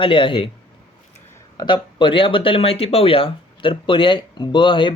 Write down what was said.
आले आहे. आता पर्यायाबद्दल माहिती पाहूया. तर पर्याय ब आहे.